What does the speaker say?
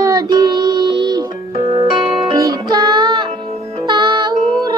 Sedih, tidak tahu.